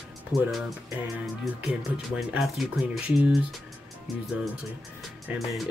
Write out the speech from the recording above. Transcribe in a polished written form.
Pull it up, and you can put when after you clean your shoes, use those, and then.